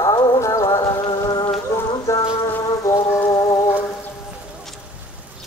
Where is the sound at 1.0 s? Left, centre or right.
Left.